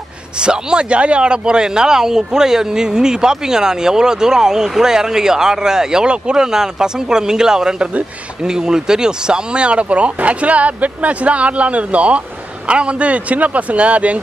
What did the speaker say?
செம்ம ஜாலியாக ஆட போகிறேன். என்னால் அவங்க கூட இன்றைக்கி பார்ப்பீங்க நான் எவ்வளோ தூரம் அவங்க கூட இறங்கி ஆடுறேன், எவ்வளோ கூட நான் பசங்க கூட மிங்கிள் ஆகிறேன்றது இன்றைக்கி உங்களுக்கு தெரியும். செம்மையாக ஆட போகிறோம். ஆக்சுவலாக பெட் மேட்ச் தான் ஆடலான்னு இருந்தோம். ஆனால் வந்து சின்ன பசங்க அது.